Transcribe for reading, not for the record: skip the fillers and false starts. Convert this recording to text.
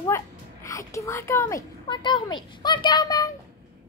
What? Let go of me! Let go of me! Let go of me!